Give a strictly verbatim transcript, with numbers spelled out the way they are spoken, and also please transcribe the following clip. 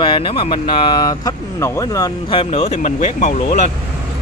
Và nếu mà mình thích nổi lên thêm nữa thì mình quét màu lũa lên.